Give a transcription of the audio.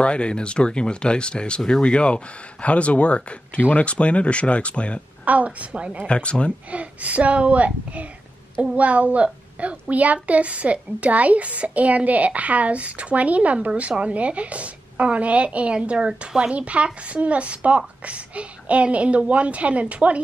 Friday and is Dorking with Dice Day, so here we go. How does it work? Do you want to explain it or should I explain it? I'll explain it. Excellent. So, well, we have this dice and it has 20 numbers on it, and there are 20 packs in this box. And in the 1, 10, and 20